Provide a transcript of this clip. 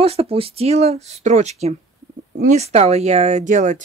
Просто пустила строчки. Не стала я делать.